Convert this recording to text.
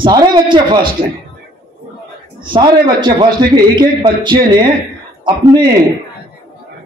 सारे बच्चे फर्स्ट हैं, सारे बच्चे फर्स्ट हैं कि एक एक बच्चे ने अपने।